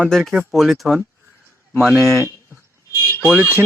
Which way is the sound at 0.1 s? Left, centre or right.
Centre.